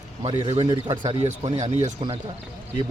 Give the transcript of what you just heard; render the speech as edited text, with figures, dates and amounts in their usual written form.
మరి revenue record సరి చేసుకొని అన్నీ చేసుకున్నాక ఈ.